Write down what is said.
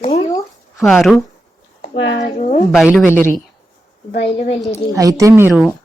వారు వారు బయలు వెళ్ళిరి. బయలు వెళ్ళిరి. అయితే మీరు.